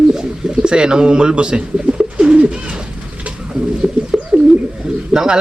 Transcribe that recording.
Kasi namumulbos eh. Nang